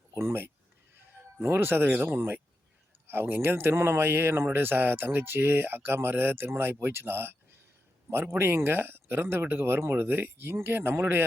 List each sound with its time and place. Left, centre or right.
0.2 s speech: right
0.9 s music: right
1.9 s speech: right